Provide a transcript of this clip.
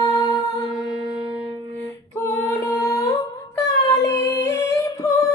কোনো কালে।